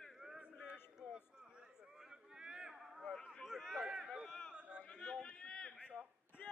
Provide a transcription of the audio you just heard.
Tous les, je pense, ouais, tous les 40 mètres, il y a un énorme truc comme ça.